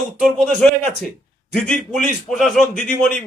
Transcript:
উত্তরপ্রদেশ হয়ে গেছে। দিদির পুলিশ প্রশাসন, দিদিমণি।